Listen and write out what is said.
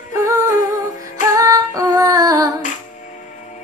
Ooh, oh, oh.